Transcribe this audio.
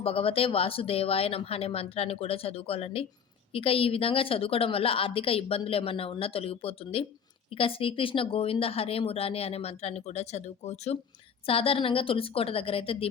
భగవతే వాసుదేవాయ నమః అనే మంత్రాన్ని కూడా చదువుకోవాలండి. ఇక ఈ విధంగా చదువుకోవడం వల్ల ఆర్థిక ఇబ్బందులు ఏమన్నా ఉన్నా తొలగిపోతుంది. ఇక శ్రీకృష్ణ గోవింద హరే మురారి అనే మంత్రాన్ని కూడా చదువుకోవచ్చు. సాధారణంగా తులసి కోట దగ్గర అయితే.